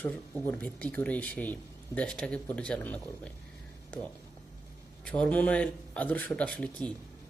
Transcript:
উপর ভিত্তি করেই সেই দেশটাকে পরিচালনা করবে। তো চরমোনাইয়ের আদর্শটা আসলে কি?